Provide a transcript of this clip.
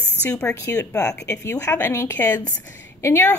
Super cute book. If you have any kids in your